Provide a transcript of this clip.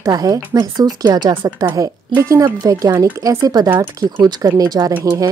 है, महसूस किया जा सकता है। लेकिन अब वैज्ञानिक ऐसे पदार्थ की खोज करने जा रहे हैं।